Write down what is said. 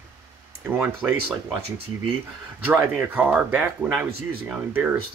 In one place, like watching TV, driving a car. Back when I was using, I'm embarrassed.